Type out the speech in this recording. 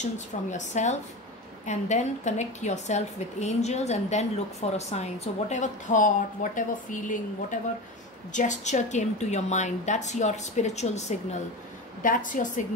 From yourself, and then connect yourself with angels, and then look for a sign. So whatever thought, whatever feeling, whatever gesture came to your mind, that's your spiritual signal. That's your signal.